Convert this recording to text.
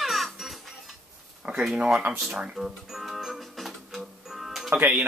Okay, you know what? I'm starting. Okay, you